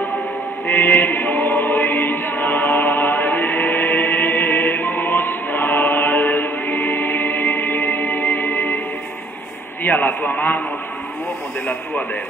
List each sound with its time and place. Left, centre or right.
0.7 s choir: left
9.8 s a man's voice: left